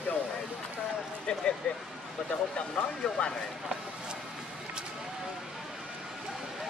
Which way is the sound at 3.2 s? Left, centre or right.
Left.